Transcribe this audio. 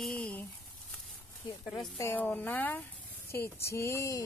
Terus Teona siji.